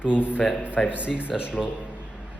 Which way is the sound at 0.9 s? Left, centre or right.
Right.